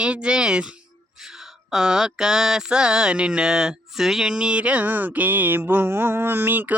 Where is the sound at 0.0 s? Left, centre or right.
Centre.